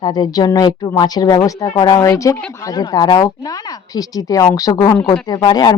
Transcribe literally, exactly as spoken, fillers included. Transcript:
তাদের জন্য একটু মাছের ব্যবস্থা করা হয়েছে, যাতে তারাও ফিস্টিতে অংশগ্রহণ করতে পারে আর।